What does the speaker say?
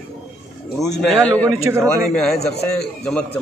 उरूज में है, लोगों नीचे जवानी में है, जब से जमत।